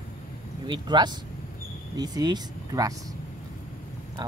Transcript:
You eat grass? This is grass.